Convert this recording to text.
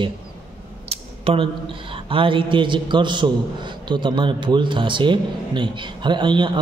પણ આ રીતે જ કરશો તો તમારે ભૂલ થશે નહીં. હવે અહીંયા.